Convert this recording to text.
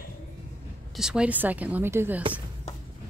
Just wait a second. Let me do this.